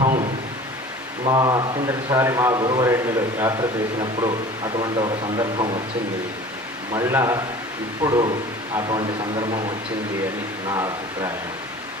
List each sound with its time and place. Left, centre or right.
1.2 s a man's voice: centre
6.9 s a man's voice: centre